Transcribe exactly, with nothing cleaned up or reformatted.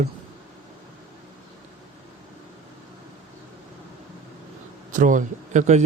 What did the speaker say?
ધ્રોલ એક હજાર.